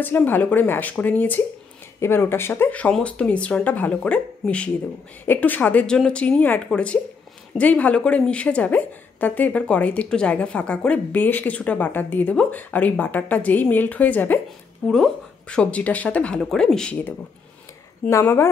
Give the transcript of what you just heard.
করেছিলাম, ভালো করে ম্যাশ করে নিয়েছি। এবার ওটার সাথে সমস্ত মিশ্রণটা ভালো করে মিশিয়ে দেবো। একটু স্বাদের জন্য চিনি অ্যাড করেছি। যেই ভালো করে মিশে যাবে তাতে এবার কড়াইতে একটু জায়গা ফাঁকা করে বেশ কিছুটা বাটার দিয়ে দেবো। আর ওই বাটারটা যেই মেল্ট হয়ে যাবে পুরো সবজিটার সাথে ভালো করে মিশিয়ে দেবো। নামাবার।